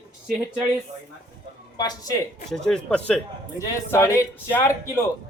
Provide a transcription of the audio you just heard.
46,500. 46,500. म्हणजे 4.5 किलो.